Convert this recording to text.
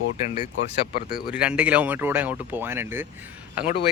സ്പോട്ടുണ്ട് കുറച്ചപ്പുറത്ത്, ഒരു 2 കിലോമീറ്റർ കൂടെ അങ്ങോട്ട് പോകാനുണ്ട്. അങ്ങോട്ട് പോയി.